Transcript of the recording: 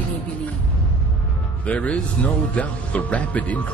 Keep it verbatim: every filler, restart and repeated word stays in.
Binibini. There is no doubt the rapid increase.